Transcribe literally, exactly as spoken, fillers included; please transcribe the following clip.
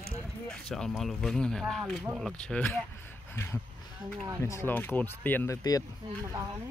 ចោលមកល្វឹងណាមកលឹកឈើមានស្លងកូនស្ទៀនទៅទៀត។